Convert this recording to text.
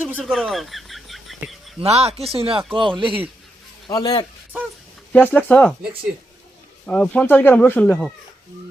ফুসুর করো। না, কিছুই না, কও লেহি অলেক। পেঁয়াজ লেখছ? লেখছি। 50 গ্রাম রসুন লেখো।